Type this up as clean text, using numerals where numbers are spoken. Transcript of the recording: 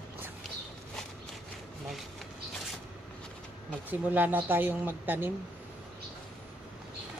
Magsimula na tayong magtanim.